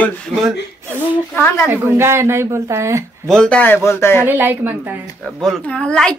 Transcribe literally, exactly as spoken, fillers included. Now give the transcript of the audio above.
बोल। गूंगा है, नहीं बोलता है। बोलता है बोलता है, खाली लाइक मांगता है। बोल। लाइक।